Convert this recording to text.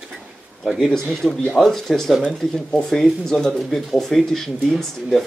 Da geht es nicht um die alttestamentlichen Propheten, sondern um den prophetischen Dienst in der